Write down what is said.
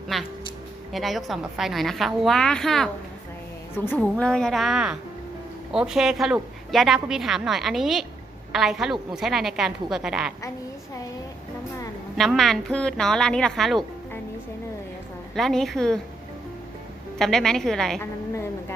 มา ยาดายกส่องกับไฟหน่อยนะคะ ว้าว สูงสูงๆเลยยาดา โอเคค่ะลูกยาดาคุณบีถามหน่อย อันนี้อะไรคะลูกหนูใช้อะไรในการถูกับกระดาษ อันนี้ใช้น้ำมัน น้ำมันพืชเนาะแล้วอันนี้ล่ะคะลูก อันนี้ใช้เนยค่ะ และอันนี้คือจำได้ไหมนี่คืออะไร อันนั้นเนยเหมือนกัน